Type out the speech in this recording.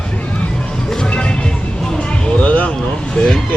Mura lang, no? 20.